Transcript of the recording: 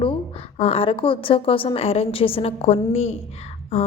అరకు ఉత్సవ్ కోసం అరేంజ్ చేసిన కొన్ని.